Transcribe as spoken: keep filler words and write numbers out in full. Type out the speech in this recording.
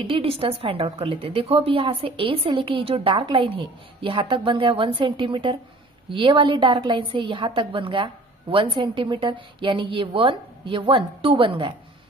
D distance find out कर लेते हैं। देखो अभी यहाँ से ए से लेके ये जो डार्क लाइन है यहाँ तक बन गया वन सेंटीमीटर, ये वाली डार्क लाइन से यहाँ तक बन गया वन सेंटीमीटर, यानी ये वन ये वन टू बन गया।